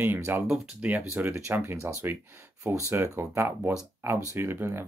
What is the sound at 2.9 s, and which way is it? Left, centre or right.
Speech, right.